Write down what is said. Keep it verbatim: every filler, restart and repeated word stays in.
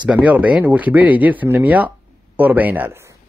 سبعمية وأربعين، والكبير يدير ثمنمية وأربعين الف.